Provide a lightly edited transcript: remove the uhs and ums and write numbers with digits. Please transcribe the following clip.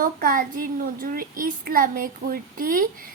Kazi Nazrul Islam 21টি।